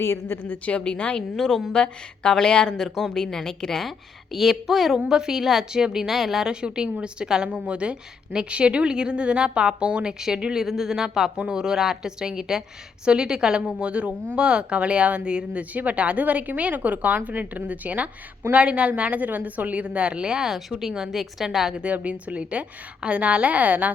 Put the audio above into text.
இருந்திருந்துச்சு அப்படின்னா, இன்னும் ரொம்ப கவலையாக இருந்திருக்கும் அப்படின்னு நினைக்கிறேன். எப்போ ரொம்ப ஃபீல் ஆச்சு அப்படின்னா, எல்லாரும் ஷூட்டிங் முடிச்சுட்டு கிளம்பும்போது, நெக்ஸ்ட் ஷெட்யூல் இருந்ததுன்னா பார்ப்போம், நெக்ஸ்ட் ஷெட்யூல் இருந்ததுன்னா பார்ப்போம்னு ஒரு ஒரு ஆர்டிஸ்ட்டும் என்கிட்ட சொல்லிட்டு கிளம்பும்போது ரொம்ப கவலையாக வந்து இருந்துச்சு. பட் அது வரைக்குமே எனக்கு ஒரு கான்ஃபிடென்ட் இருந்துச்சு. ஏன்னா முன்னாடி நாள் மேனேஜர் வந்து சொல்லியிருந்தார் இல்லையா, ஷூட்டிங் வந்து எக்ஸ்டெண்ட் ஆகுது அப்படின்னு சொல்லிட்டு. அதனால நான்